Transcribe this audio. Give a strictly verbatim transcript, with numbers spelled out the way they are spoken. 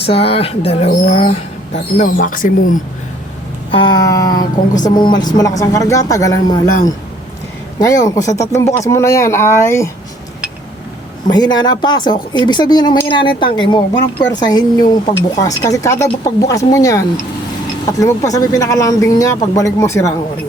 Isa, dalawa, tatlo, maximum. Ah, kung gusto mong mas malakas ang karga, tagalan mo lang. Ngayon, kung sa tatlong bukas mo na yan ay mahina na pasok, ibig sabihin na mahina na yung tangke mo, huwag mo nang pwersahin yung pagbukas. Kasi kada pagbukas mo niyan, at lumagpas sa may pinaka-landing niya, pagbalik mo, sira ang o-ring.